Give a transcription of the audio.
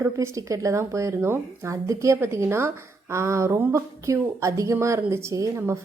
Rupees டிக்கெட்டில் தான் போயிருந்தோம். அதுக்கே பார்த்திங்கன்னா ரொம்ப க்யூ அதிகமாக இருந்துச்சு. நம்ம.